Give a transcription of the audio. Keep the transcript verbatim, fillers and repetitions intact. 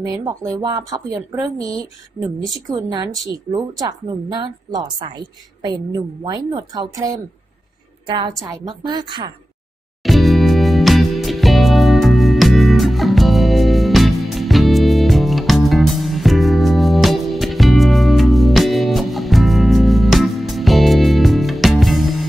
เมนต์บอกเลยว่าภาพยนตร์เรื่องนี้หนุ่มนิชคุณนั้นฉีกลุคจากหนุ่มหน้าหล่อใสเป็นหนุ่มไว้หนวดเขาเข้ม กร้าวใจมากๆค่ะ